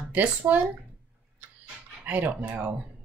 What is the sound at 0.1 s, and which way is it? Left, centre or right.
Speech, right.